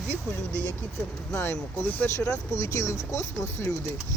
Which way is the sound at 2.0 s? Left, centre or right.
Left.